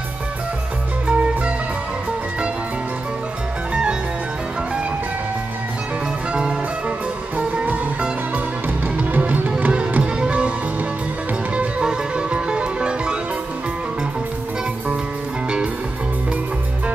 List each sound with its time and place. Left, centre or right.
1.0 s music: right
7.3 s music: right
9.1 s music: right
11.5 s music: centre